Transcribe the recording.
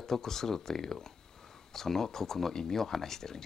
得するというその徳の意味を話してるん。